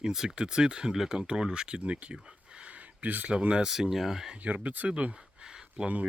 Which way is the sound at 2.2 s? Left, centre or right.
Centre.